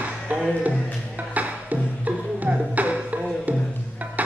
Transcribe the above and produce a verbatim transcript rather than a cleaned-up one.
Hey, teach me how to play. Hey.